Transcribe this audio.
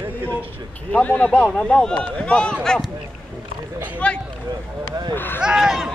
Come on, about, about. Pass, pass.